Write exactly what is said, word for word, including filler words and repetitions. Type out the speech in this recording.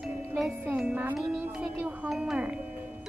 Listen, Mommy needs to do homework.